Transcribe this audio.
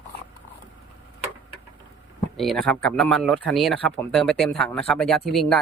นี่นะครับกับน้ำมันรถคันนี้นะครับผมเติมไปเต็มถังนะครับระยะที่วิ่งได้